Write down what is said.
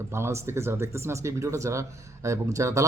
বাংলাদেশ থেকে যারা দেখতেছেন আজকে এই ভিডিওটা, যারা এবং যারা দালাল।